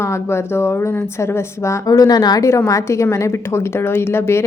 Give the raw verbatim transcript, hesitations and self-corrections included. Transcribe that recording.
ಆಗಬಾರ್ದು, ಅವಳು ನನ್ನ ಸರ್ವಸ್ವ, ಅವಳು ನಾನು ಆಡಿರೋ ಮಾತಿಗೆ ಮನೆ ಬಿಟ್ಟು ಹೋಗಿದ್ದಾಳೋ ಇಲ್ಲ ಬೇರೆ.